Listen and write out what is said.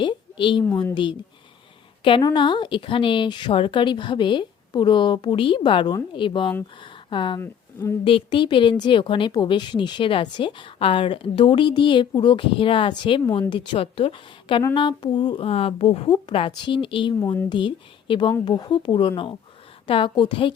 এই মন্দির। কেননা এখানে সরকারিভাবে পুরোপুরি বারণ এবং দেখতেই পেলেন যে ওখানে প্রবেশ নিষেধ আছে। আর দড়ি দিয়ে পুরো ঘেরা আছে মন্দির চত্বর, কেননা বহু প্রাচীন এই মন্দির এবং বহু পুরনো। তা কোথায়?